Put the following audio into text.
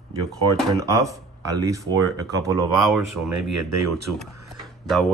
your car turned off, at least for a couple of hours or maybe a day or two. That